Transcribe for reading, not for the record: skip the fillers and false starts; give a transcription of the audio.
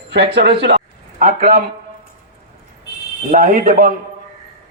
Fracture হয়েছিল। আকরাম, নাহিদ এবং।